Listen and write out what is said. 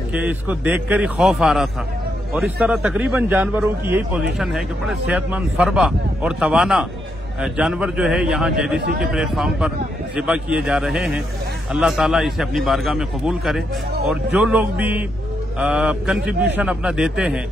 कि इसको देखकर ही खौफ आ रहा था। और इस तरह तकरीबन जानवरों की यही पोजीशन है कि बड़े सेहतमंद, फरबा और तवाना जानवर जो है यहाँ जेडीसी के प्लेटफॉर्म पर ज़िबा किए जा रहे हैं। अल्लाह ताला इसे अपनी बारगाह में कबूल करे और जो लोग भी कंट्रीब्यूशन अपना देते हैं।